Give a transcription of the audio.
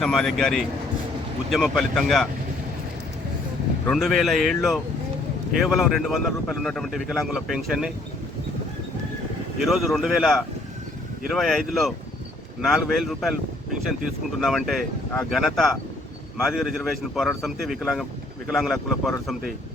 మాదిగ గారి ఉద్యమ ఫలితంగా 2007లో కేవలం 200 రూపాయలు ఉన్నటువంటి వికలాంగుల పెన్షన్ని ఈరోజు 2025లో 4000 రూపాయలు పెన్షన్ తీసుకుంటున్నామంటే ఆ ఘనత మాదిగ రిజర్వేషన్ పోరాట సమితి, వికలాంగుల హక్కుల పోరాట సమితి.